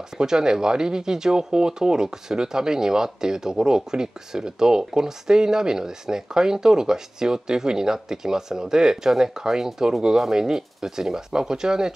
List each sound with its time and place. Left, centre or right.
0.2 s speech: centre